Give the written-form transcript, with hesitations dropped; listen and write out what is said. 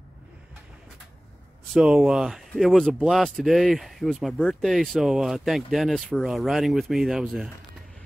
So it was a blast today. It was my birthday, so thank Dennis for riding with me. That was a